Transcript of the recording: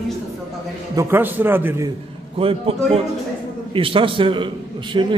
Ništa se od toga nije Do kad ste radili? Koje I šta ste šili?